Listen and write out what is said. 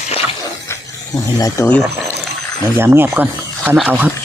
เห็นหลายตัวอยู่ เดี๋ยวยามแงบก่อน ค่อยมาเอาครับ